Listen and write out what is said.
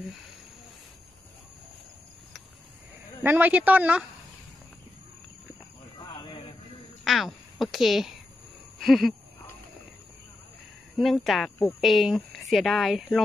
นั้นไว้ที่ต้นเนาะ อ้าว โอเค เนื่องจากปลูกเองเสียดาย